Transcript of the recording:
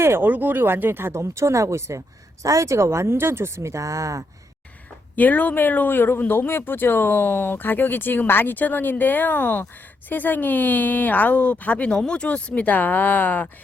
얼굴이 완전히 다 넘쳐나고 있어요. 사이즈가 완전 좋습니다. 옐로우 멜로우 여러분 너무 예쁘죠? 가격이 지금 12,000원인데요. 세상에 아우 밥이 너무 좋습니다.